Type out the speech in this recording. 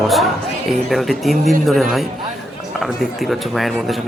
বসে। এই মেলাটি 3 দিন ধরে হয়। আর দেখতেই পাচ্ছ মায়ের মধ্যে সামনে।